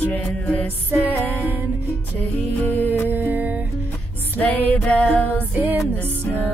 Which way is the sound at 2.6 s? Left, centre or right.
Left.